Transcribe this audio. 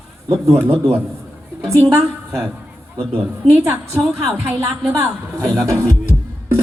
รถด่วนรถด่วน จริงปะ ใช่ รถด่วน นี่จากช่องข่าวไทยรัฐหรือเปล่า ไทยรัฐทีวี